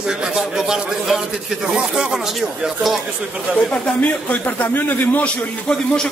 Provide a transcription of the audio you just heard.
Το βάλατε Εγώ αυτό έχω να σας πω. Το υπερταμείο είναι δημόσιο, ελληνικό δημόσιο.